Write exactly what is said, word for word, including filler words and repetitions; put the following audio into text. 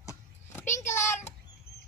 Pink colour.